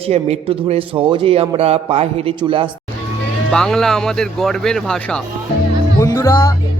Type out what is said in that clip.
Metro ধরে সহজেই আমরা পা হেঁটে চলে আসতে। বাংলা আমাদের গর্বের ভাষা। বন্ধুরা।